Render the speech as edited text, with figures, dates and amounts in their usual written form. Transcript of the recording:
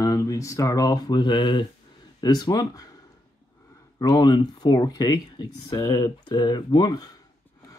And we start off with this one. They're all in 4K except one.